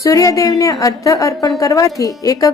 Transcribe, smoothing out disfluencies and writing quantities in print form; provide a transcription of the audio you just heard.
સૂર્યદેવને અર્ઘ્ય અર્પણ કરવાથી એક.